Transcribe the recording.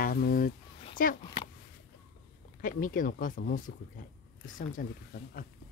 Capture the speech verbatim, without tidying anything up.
サムちゃん。はい、ミケのお母さんもうすぐ、はい。サムちゃんできるかな。あ。